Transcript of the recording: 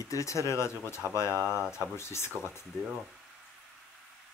이 뜰채를 가지고 잡아야 잡을 수 있을 것 같은데요.